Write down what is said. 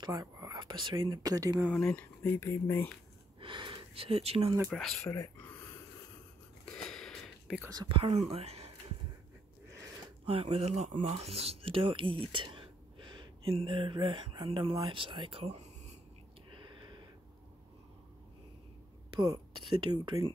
Like, what, 3:30 in the bloody morning, me being me, searching on the grass for it. Because apparently, like with a lot of moths, they don't eat in their random life cycle, but they do drink.